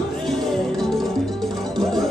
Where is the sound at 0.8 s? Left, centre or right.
Centre.